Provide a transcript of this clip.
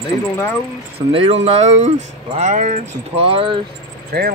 Needle nose. Some needle nose. Pliers. Some pliers. Channel.